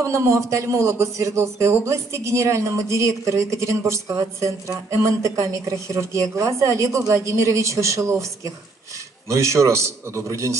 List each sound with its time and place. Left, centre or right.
0.0 s a man's voice: right